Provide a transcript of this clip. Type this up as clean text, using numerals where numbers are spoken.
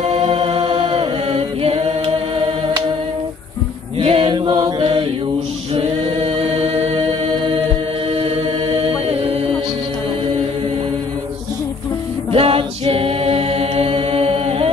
Nie mogę już żyć. Dla Ciebie.